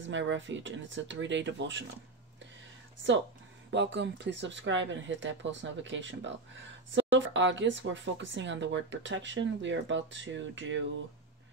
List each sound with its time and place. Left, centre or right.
0.0 s speech: right
3.7 s speech: right